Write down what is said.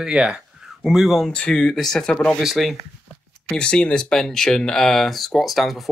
But yeah, we'll move on to this setup, and obviously you've seen this bench and squat stands before.